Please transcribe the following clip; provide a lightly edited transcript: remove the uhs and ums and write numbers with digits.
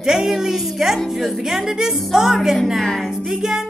Daily schedules began to disorganize, began.